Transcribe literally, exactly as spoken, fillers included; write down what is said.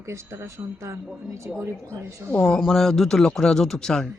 তারা সন্তান, আমি হচ্ছি গরিব ঘরের সন্তান। ও মানে দুই তিন লক্ষ টাকা যৌতুক চায়।